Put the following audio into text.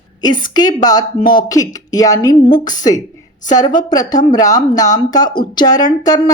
इसके बाद मौखिक यानी मुख से सर्वप्रथम राम नाम का उच्चारण करना।